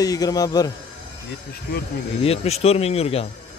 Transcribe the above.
21. 74 ming. 74 ming yurgan.